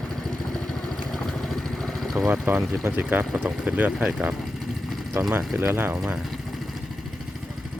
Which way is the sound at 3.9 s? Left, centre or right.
Centre.